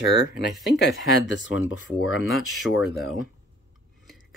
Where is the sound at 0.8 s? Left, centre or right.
Left.